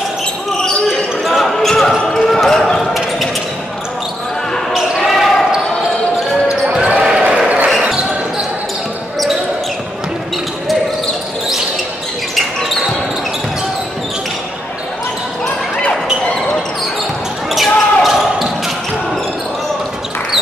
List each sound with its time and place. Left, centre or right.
0.8 s basketball bounce: centre
4.7 s basketball bounce: centre
6.4 s basketball bounce: centre
7.4 s basketball bounce: right
17.5 s basketball bounce: centre